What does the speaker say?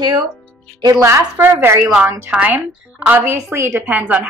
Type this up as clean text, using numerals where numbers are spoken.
It lasts for a very long time. Obviously, it depends on